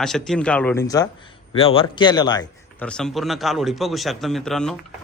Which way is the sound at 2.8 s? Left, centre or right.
Centre.